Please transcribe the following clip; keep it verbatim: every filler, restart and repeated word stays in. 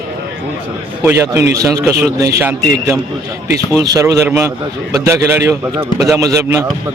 કોઈ જાતનું ન્યુસન્સ કશું જ નહીં, શાંતિ, એકદમ પીસફુલ, સર્વધર્મ, બધા ખેલાડીઓ, બધા મઝહબના.